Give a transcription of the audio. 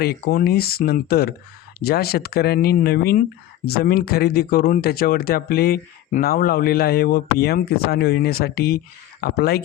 19 नंतर ज्या शेतकऱ्यांनी नवीन जमीन खरेदी करून त्याच्यावरती आपले नाव लावलेलं आहे व PM किसान योजनेसाठी अप्लाय.